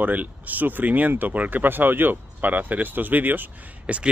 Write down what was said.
Por el sufrimiento por el que he pasado yo para hacer estos vídeos,